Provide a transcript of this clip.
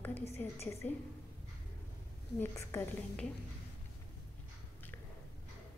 कर इसे अच्छे से मिक्स कर लेंगे।